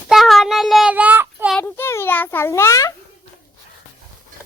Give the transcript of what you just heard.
তখন হলো এনকে বিরাসাল না।